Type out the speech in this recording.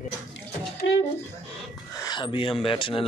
अभी हम बैठने।